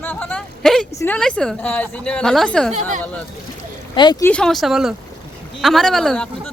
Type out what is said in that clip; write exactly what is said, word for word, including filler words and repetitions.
এই চিনে লাইছো? ভালো আছো? এই কি সমস্যা বলো আমারে, বলো।